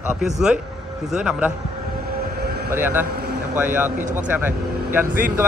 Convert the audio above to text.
Ở phía dưới nằm ở đây. Và đèn đây, em quay kỹ cho bác xem này. Đèn zin các bác.